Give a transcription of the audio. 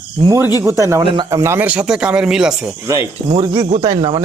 মুরগি গুতাই না, মানে নামের সাথে কামের মিল আছে। রাইট। মুরগি গুতাই না মানে।